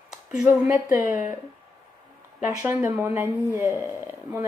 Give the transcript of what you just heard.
Puis je vais vous mettre la chaîne de mon ami.